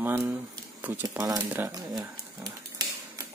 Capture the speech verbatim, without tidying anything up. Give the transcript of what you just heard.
Bucephalandra ya.